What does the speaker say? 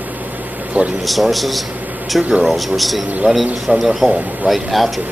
According to sources, two girls were seen running from their home right after the